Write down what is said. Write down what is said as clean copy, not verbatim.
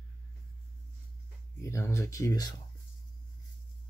Viramos aqui, pessoal.